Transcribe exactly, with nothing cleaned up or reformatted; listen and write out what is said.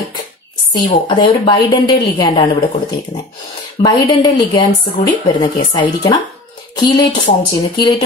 C O, അതായത് ഒരു ബൈഡന്റേറ്റ് ligand ആണ് ഇവിടെ കൊടുത്തിരിക്കുന്നത്. ബൈഡന്റേറ്റ് ലിഗാൻഡ്സ് കൂടി വരുന്ന കേസായിരിക്കണം. കീലേറ്റ് ഫോം ചെയ്യുന്നത്. കീലേറ്റ്.